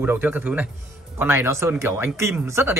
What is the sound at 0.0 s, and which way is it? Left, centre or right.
Speech, centre.